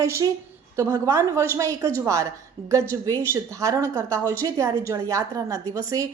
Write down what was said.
છે. તો ભગવાન વર્ષમાં એક જ વાર ગજવેશ ધારણ કરતા હોય છે, ત્યારે જળયાત્રાના દિવસે.